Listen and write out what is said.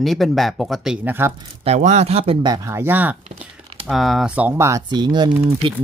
นี้เป็นแบบปกตินะครับ แต่ว่าถ้าเป็นแบบหายาก2 บาทสีเงินผิด